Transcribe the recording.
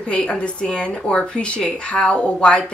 Understand or appreciate how or why.